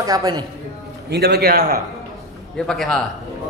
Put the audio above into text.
Pakai apa ini? Ini dia pakai H. Dia pakai H.